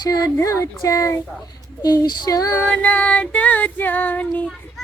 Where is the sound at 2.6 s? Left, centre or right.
Centre.